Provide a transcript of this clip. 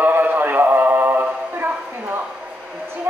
ドアが閉まります。ブロックの内。